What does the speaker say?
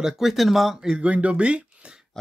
The question mark is going to be